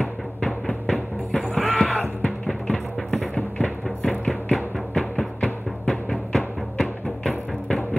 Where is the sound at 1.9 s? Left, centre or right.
Left.